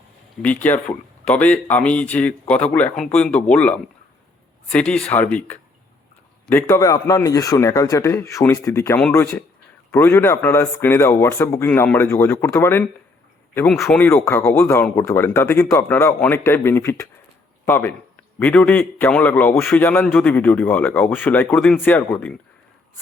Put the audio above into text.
Be careful. তবে আমি যে কথাগুলো এখন পর্যন্ত বললাম সেটি সার্বিক, দেখতে হবে আপনার নিজস্ব ন্যাকাল চার্টে শনি স্থিতি কেমন রয়েছে। প্রয়োজনে আপনারা স্ক্রিনে দেওয়া হোয়াটসঅ্যাপ বুকিং নাম্বারে যোগাযোগ করতে পারেন এবং শনি রক্ষা কবচ ধারণ করতে পারেন, তাতে কিন্তু আপনারা অনেকটাই বেনিফিট পাবেন। ভিডিওটি কেমন লাগলো অবশ্যই জানান। যদি ভিডিওটি ভালো লাগে অবশ্যই লাইক করে দিন, শেয়ার করে দিন।